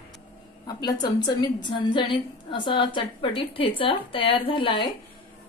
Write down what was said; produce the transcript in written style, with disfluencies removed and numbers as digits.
आपला चमचमीत झणझणीत असा चटपटीत ठेचा तयार झाला आहे.